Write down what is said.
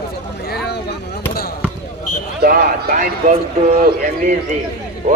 Point goes to MVC.